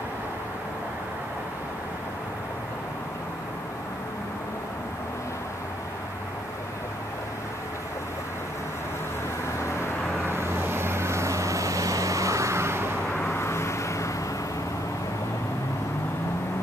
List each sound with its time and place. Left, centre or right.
10.3 s vehicle: right
13.2 s vehicle: left